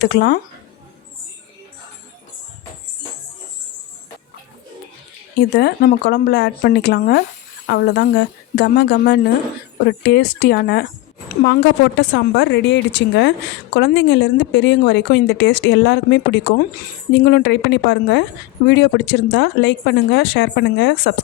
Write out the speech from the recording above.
சேர்த்துக்கலாம். இதை நம்ம குழம்புல ஆட் பண்ணிக்கலாங்க. அவ்வளோதாங்க, கம கமன்னு ஒரு டேஸ்டியான மாங்காய் போட்ட சாம்பார் ரெடி ஆகிடுச்சிங்க. குழந்தைங்கள்லேருந்து பெரியவங்க வரைக்கும் இந்த டேஸ்ட் எல்லாருக்குமே பிடிக்கும். நீங்களும் ட்ரை பண்ணி பாருங்கள். வீடியோ பிடிச்சிருந்தா லைக் பண்ணுங்கள், ஷேர் பண்ணுங்கள்,.